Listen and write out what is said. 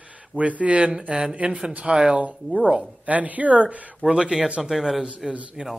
within an infantile world. And here we're looking at something that is